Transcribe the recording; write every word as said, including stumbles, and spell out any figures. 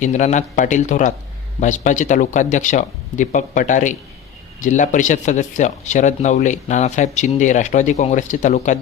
इंद्रनाथ पाटील थोरात, भाजपाचे तालुकाध्यक्ष दीपक पटारे, जिल्हा परिषद सदस्य शरद नवले, नानासाहेब शिंदे, राष्ट्रवादी काँग्रेसचे तालुका.